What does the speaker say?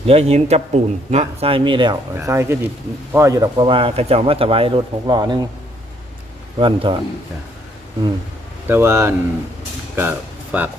เหลือหินกับปูนเนาะทรายมีแล้วทรายคือสิพ่ออยู่ดอกเพราะว่าเขาเจ้ามาถวายรถหกล้อหนึงวันเถอะ จ้ะ อืม แต่ว่าอั่นก็ฝาก